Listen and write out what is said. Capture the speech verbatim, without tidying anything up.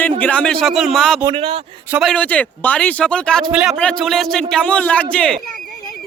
গ্রামের সকল মা বোনেরা সবাই রয়েছে। বাড়ির সকল কাজ ফেলে আপনারা চলে এসেছেন, কেমন লাগছে?